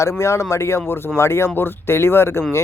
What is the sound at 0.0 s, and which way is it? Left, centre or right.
A man's voice, left.